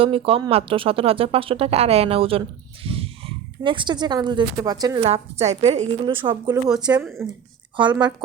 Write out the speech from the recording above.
কম, মাত্র 17,500 টাকা, 2.5 আনা ওজন। নেক্সট যে কানের দুল দেখতে পাচ্ছেন লাভ টাইপের, এগুলো সবগুলো হচ্ছে হলমার্ক।